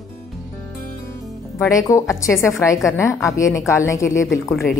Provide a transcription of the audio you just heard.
वड़े को अच्छे से फ्राई करना है। अब ये निकालने के लिए बिल्कुल रेडी।